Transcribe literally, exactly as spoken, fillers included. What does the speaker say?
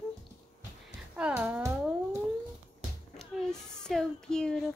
Oh, it's so beautiful.